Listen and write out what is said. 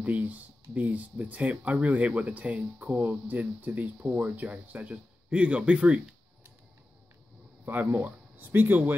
I really hate what the Tainted Coil did to these poor dragon statues. Here you go, be free. 5 more. Speaking of which,